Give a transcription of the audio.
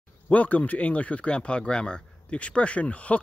Welcome to English with Grandpa Grammar. The expression hook